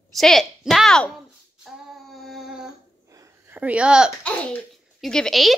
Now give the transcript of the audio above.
Say it now! Hurry up. 8. You give 8?